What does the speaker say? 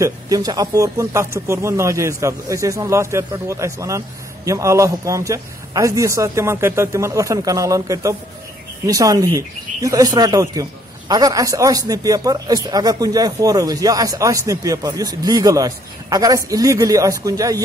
تِم چھِ اپور کُن، تَتھ چھُ کوٚرمُت ناجٲیز قبضہٕ۔ أسۍ ٲسۍ وَنان لاسٹ یِیر پٮ۪ٹھ ووت اَسہِ وَنان یِم اعلیٰ حُکام چھِ، اَسہِ دِیِو سا تِمن، کٔرۍتو تِمن 8 کنالن کٔرۍتو نِشاندہی، یُتھ أسۍ رَٹو تِم۔ اگر اَسہِ آسہِ نہٕ پیپر، أسۍ اگر کُنہِ جایہِ ہورو أسۍ، یا اَسہِ آسہِ نہٕ پیپر یُس لیٖگل آسہِ، اگر اَسہِ اِلیٖگلی آسہِ کُنہِ جایہِ۔